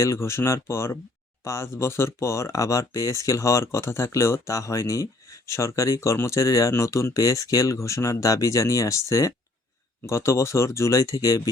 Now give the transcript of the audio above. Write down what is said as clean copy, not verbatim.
ঘোষণার পর 5 বছর পর আবার পে স্কেল হওয়ার কথা থাকলেও তা হয়নি। সরকারি কর্মচারীরা নতুন পে স্কেল ঘোষণার দাবি জানিয়ে আসছে। গত বছর জুলাই থেকে।